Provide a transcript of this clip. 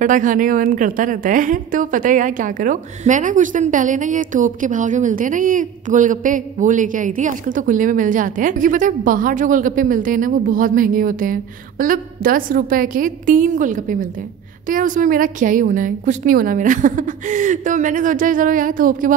चटपटा खाने का मन करता रहता है। तो पता है यार क्या करो, मैं ना कुछ दिन पहले ना ये थोक के भाव जो मिलते हैं ना ये गोलगप्पे, वो लेके आई थी। आजकल तो खुले में मिल जाते हैं, क्योंकि पता है बाहर जो गोलगप्पे मिलते हैं ना वो बहुत महंगे होते हैं, मतलब 10 रुपए के 3 गोलगप्पे मिलते हैं। तो यार उसमें मेरा क्या ही होना है, कुछ नहीं होना मेरा। तो मैंने सोचा चलो यार थोक के भाव।